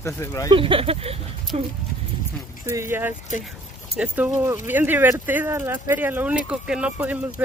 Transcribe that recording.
Ese Brian. Sí, ya estuvo bien divertida la feria, lo único que no pudimos ver.